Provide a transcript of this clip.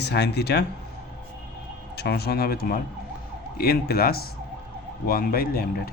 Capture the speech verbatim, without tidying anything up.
Sine theta সমান সমান হবে তোমার n plus one by lambda.